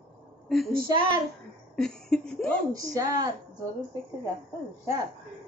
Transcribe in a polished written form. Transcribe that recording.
हुशार, ओ हुशार, जोरूपेक्षा जास्त हुशार.